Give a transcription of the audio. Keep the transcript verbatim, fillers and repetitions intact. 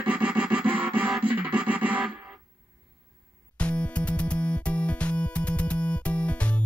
(no speech)